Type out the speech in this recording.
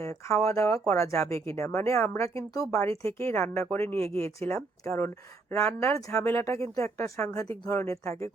খাওয়া দাওয়া করা যাবে কিনা। মানে আমরা কিন্তু বাড়ি থেকেই রান্না করে নিয়ে গিয়েছিলাম, কারণ রান্নার ঝামেলাটা কিন্তু একটা সাংঘাতিক ধরনের থাকে।